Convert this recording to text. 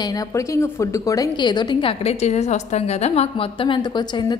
అయినప్పటికీ ఇంక ఫుడ్ కూడా ఇంకేదోటి ఇంకా అక్కడే చేసేసి వస్తాం కదా. మాకు మొత్తం ఎంత ఖర్చు అయిందో.